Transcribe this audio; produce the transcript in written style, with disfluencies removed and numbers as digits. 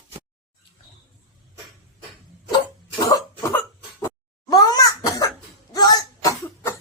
বৌমা, জল।